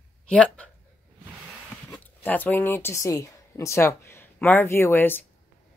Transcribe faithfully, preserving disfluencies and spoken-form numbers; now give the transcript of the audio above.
Yep. That's what you need to see. And so, my review is,